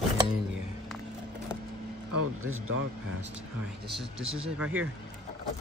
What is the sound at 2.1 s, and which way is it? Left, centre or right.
Speech, right.